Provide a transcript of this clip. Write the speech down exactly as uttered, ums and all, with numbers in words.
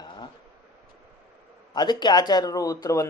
ಅದಕ್ಕೆ ಆಚಾರ್ಯರು ಉತ್ತರವನ್ನು.